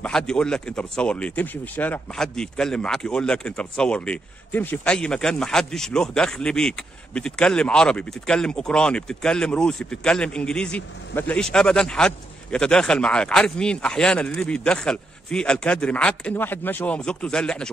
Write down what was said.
ما حد يقول لك انت بتصور ليه. تمشي في الشارع ما حد يتكلم معاك يقول لك انت بتصور ليه. تمشي في اي مكان ما حدش له دخل بيك. بتتكلم عربي، بتتكلم اوكراني، بتتكلم روسي، بتتكلم إنجليزي، ما تلاقيش ابدا حد يتداخل معاك. عارف مين أحيانا اللي بيتدخل في الكادر معاك؟ ان واحد ماشي هو وزوجته زي اللي إحنا.